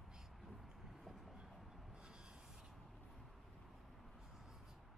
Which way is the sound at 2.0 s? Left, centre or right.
Right.